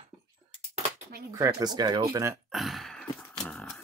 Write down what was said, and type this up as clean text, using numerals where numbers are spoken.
Crack this guy open it.